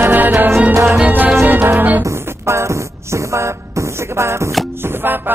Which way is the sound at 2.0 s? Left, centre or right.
Right.